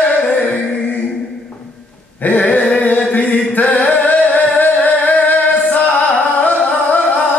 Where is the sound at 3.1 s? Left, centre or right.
Left.